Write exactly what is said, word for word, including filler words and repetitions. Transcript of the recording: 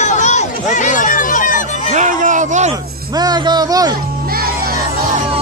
Mega Boy! Mega Boy!